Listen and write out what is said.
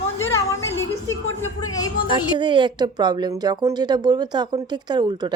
মঞ্জুর আমার মেয়ে লিপস্টিক পরছিল পুরো এই পর্যন্ত। বাচ্চাদের এই একটা প্রবলেম, যখন যেটা বলবে তখন ঠিক তার উল্টোটা।